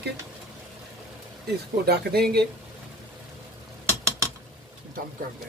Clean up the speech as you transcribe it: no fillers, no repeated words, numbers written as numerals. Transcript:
इसको ढक देंगे, दम कर देंगे।